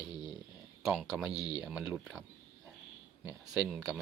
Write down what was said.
กล่องกำมะหยี่มันหลุดครับ เนี่ยเส้นกำมะ